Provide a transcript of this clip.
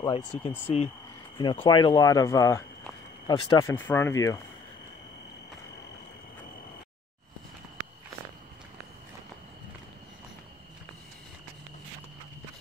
Lights, you can see, you know, quite a lot of stuff in front of you.